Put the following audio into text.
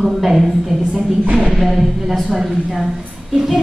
Incombente, che sente incombere nella sua vita e per